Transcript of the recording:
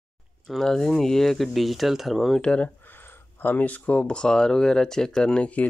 नाज़रीन, ये एक डिजिटल थर्मामीटर है। हम इसको बुखार वगैरह चेक करने के